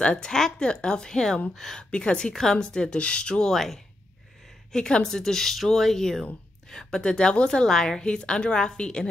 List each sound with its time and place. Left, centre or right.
0.0 s a woman's voice: centre
1.8 s a woman's voice: centre
3.5 s speech: centre
4.7 s a woman's voice: centre